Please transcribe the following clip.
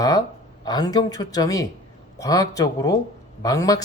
안경 초점이 광학적으로 망막.